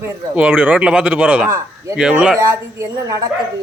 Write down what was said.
ஓ, அப்படி ரோட்டில் பார்த்துட்டு போகிறது தான். இங்கே உள்ள என்ன நடக்குது?